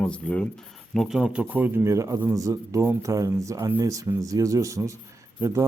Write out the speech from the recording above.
Hazırlıyorum. Nokta nokta koyduğum yere adınızı, doğum tarihinizi, anne isminizi yazıyorsunuz ve daha